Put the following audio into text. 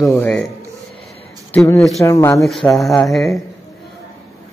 है। Chief minister Manik Saha है।